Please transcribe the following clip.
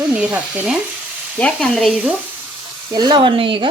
ನೀರು ಹಾಕ್ತೇನೆ. ಯಾಕೆಂದರೆ ಇದು ಎಲ್ಲವನ್ನು ಈಗ.